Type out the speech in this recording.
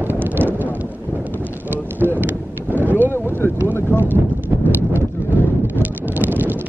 Oh shit. Do you wanna come?